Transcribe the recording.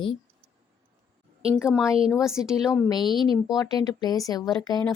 ఇంకా మా యూనివర్సిటీలో main important place ఎవరికైనా.